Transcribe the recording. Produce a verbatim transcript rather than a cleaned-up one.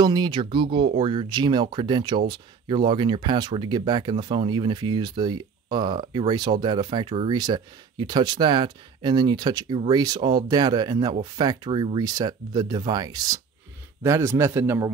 Need your Google or your Gmail credentials, your login, your password to get back in the phone, even if you use the uh, erase all data factory reset. You touch that, and then you touch erase all data, and that will factory reset the device. That is method number one.